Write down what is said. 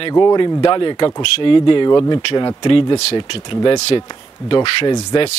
Ne govorim dalje kako se ide i odmiče na 30, 40 do 60.